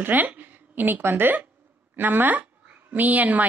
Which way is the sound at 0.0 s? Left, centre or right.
Right.